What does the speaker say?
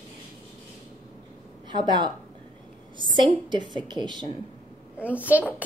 How about sanctification?